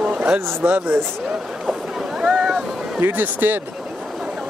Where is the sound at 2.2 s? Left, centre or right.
Centre.